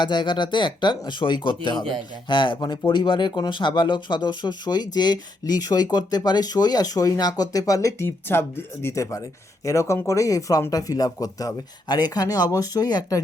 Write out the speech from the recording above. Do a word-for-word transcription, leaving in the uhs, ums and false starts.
জায়গাটাতে একটা সই করতে হবে। এই জায়গায়। হ্যাঁ, মানে পরিবারের কোনো সাবালক সদস্য সই, যে লি সই করতে পারে সই, আর সই না করতে পারলে টিপছাপ দি- দিতে পারে। এরকম করেই এই ফর্মটা ফিল আপ করতে হবে। আর এখানে অবশ্যই একটা।